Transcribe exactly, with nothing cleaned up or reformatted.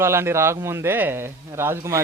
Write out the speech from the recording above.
అలాంటి రాకముందే రాజకుమారి.